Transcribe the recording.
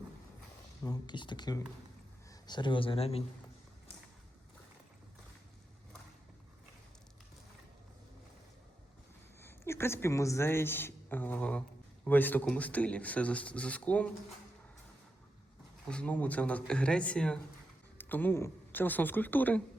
Ну, якийсь такий серйозний ремінь. І, в принципі, музей весь в такому стилі, все за склом. В основному це у нас Греція. Тому це в основному скульптури.